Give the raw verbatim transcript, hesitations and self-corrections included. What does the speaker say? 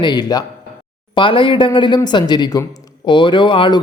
ഇല്ല. പലയിടങ്ങളിലും സഞ്ചരിക്കും. ഓരോ ആളുകൾ.